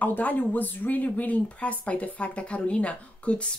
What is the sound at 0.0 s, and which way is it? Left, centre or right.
A woman's voice, left.